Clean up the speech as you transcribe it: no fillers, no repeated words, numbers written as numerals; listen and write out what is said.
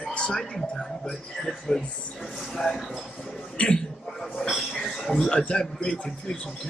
Exciting time, but it was a time of great confusion too.